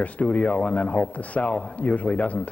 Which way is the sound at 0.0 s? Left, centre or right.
Left.